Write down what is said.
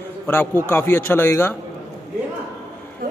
और आपको काफ़ी अच्छा लगेगा।